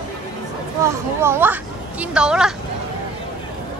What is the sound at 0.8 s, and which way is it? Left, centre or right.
Speech, centre.